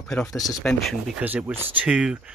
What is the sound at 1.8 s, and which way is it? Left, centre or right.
Speech, centre.